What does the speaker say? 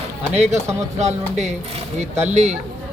అనేక సంవత్సరాల నుండి ఈ తల్లి.